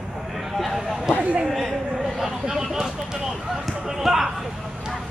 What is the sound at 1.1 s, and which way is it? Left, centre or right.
Speech, right.